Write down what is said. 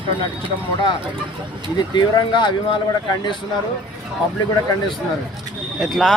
నటించడం కూడా ఇది తీవ్రంగా అభిమానులు కూడా ఖండిస్తున్నారు, పబ్లిక్ కూడా ఖండిస్తున్నారు. ఎట్లా?